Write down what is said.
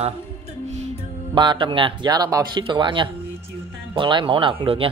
300 ngàn, giá đó bao ship cho các bác nha. Các bác lấy mẫu nào cũng được nha.